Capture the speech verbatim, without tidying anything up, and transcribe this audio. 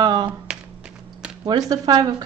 What is the Five of